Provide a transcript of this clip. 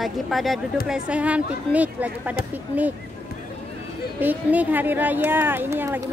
Lagi pada duduk lesehan piknik, lagi pada piknik. Piknik hari raya. Ini yang lagi.